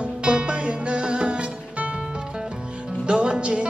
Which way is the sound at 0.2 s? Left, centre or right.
Right.